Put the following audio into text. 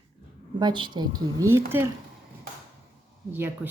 Бачите, який вітер. Якось.